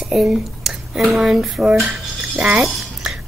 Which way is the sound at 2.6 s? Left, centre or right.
Centre.